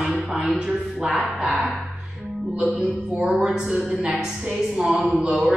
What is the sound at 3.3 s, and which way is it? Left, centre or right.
A woman's voice, centre.